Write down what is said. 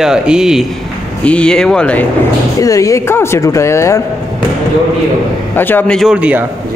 ई ये वाला है इधर, ये कहाँ से टूटा है यार? जोड़ दिया। अच्छा, आपने जोड़ दिया।